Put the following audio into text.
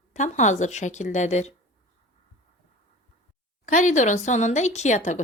Tam hazır şəkildədir. Koridorun sonunda iki yataq.